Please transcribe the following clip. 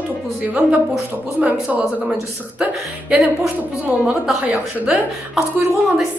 Topuz yığın və boş topuz. Mənim hal-hazırda məncə sıxdır. Yəni boş topuzun olmağı daha yaxşıdır. At quyruğu olanda.